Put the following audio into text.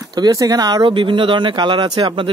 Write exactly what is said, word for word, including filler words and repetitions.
তো ভিউয়ার্স, এখানে আরো বিভিন্ন ধরনের কালার আছে আপনাদের।